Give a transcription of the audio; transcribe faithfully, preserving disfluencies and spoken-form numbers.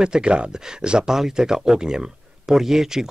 Uzmete grad, zapalite ga ognjem, po riječi.